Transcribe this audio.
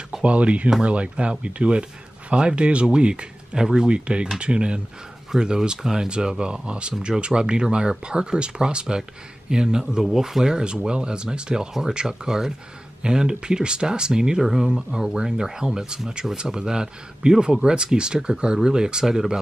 Quality humor like that. We do it 5 days a week, every weekday. You can tune in for those kinds of awesome jokes. Rob Niedermayer, Parkhurst Prospect in the Wolf Lair, as well as nice Dale Horachuk card. And Peter Stastny, neither of whom are wearing their helmets. I'm not sure what's up with that. Beautiful Gretzky sticker card. Really excited about